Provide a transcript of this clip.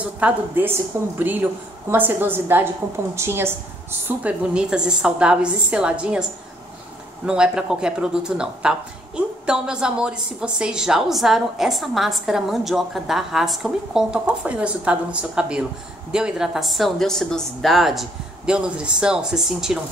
Resultado desse com brilho, com uma sedosidade, com pontinhas super bonitas e saudáveis e seladinhas, não é para qualquer produto não, tá? Então, meus amores, se vocês já usaram essa máscara mandioca da Haskell, me conta qual foi o resultado no seu cabelo. Deu hidratação? Deu sedosidade? Deu nutrição? Vocês sentiram